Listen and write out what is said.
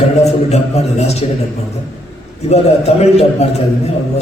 Kannada full dub ಮಾಡಿದೆ, last year dub ಮಾಡಿದೆ. ಇವಾಗ ತಮಿಳ್ ಡಬ್ ಮಾಡ್ತಾ ಇದ್ದೀನಿ. ಆಲ್ಮೋಸ್ಟ್.